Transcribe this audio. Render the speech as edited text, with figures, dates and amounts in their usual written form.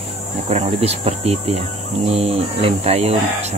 Ya, kurang lebih seperti itu ya. Ini lem tayo.